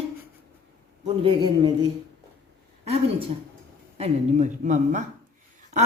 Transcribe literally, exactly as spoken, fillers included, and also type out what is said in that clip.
Bunu beğenmedi. Ha bunu içe. Anneannem mama.